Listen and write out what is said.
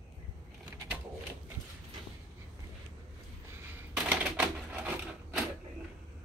Cool.